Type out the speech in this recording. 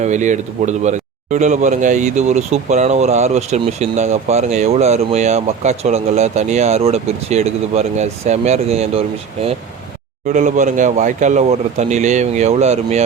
வெளியே எடுத்து போடுது பாருங்க. வீடியோவில் பாருங்கள், இது ஒரு சூப்பரான ஒரு ஹார்வெஸ்டர் மிஷின் தாங்க. பாருங்கள் எவ்வளோ அருமையாக மக்காச்சோளங்களை தனியாக அறுவடை பிரித்து எடுக்குது பாருங்கள். செம்மையாக இருக்குங்க இந்த ஒரு மிஷினு. வீடியோவில் பாருங்கள், வாய்க்காலில் ஓடுற தண்ணியிலே இவங்க எவ்வளோ அருமையாக